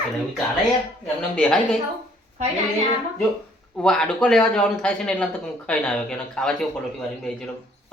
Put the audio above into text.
એવું ચાલે યાર, એમને એમ બેહાઈ ગઈ. જો વાડકો લેવા જવાનું થાય છે ને, એટલે તો હું ખાઈને આવ્યો કે એને ખાવા જેવો પલોઠી વાળીને બેસી ગયેલો.